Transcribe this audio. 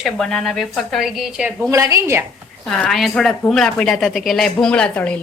છે banana wafer તળી ગઈ છે. ભૂંગળા કઈ ગયા? હા, અહીંયા થોડાક ભૂંગળા પડ્યા હતા તો કે લાય ભૂંગળા તળી.